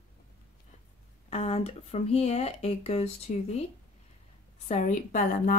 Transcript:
And from here it goes to the cerebellum. Now